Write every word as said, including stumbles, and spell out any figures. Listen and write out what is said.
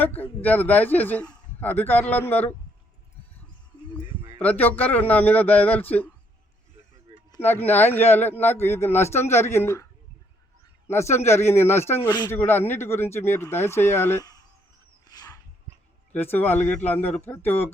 జర దయచేసి అధికారులందరూ ప్రతి ఒక్కరు నా మీద దయదలిచి నాకు న్యాయం చేయాలి. నాకు ఇది నష్టం జరిగింది, నష్టం జరిగింది. నష్టం గురించి కూడా అన్నిటి గురించి మీరు దయచేయాలి. ప్రెస్ వాళ్ళు గిట్ల అందరూ ప్రతి ఒక్క.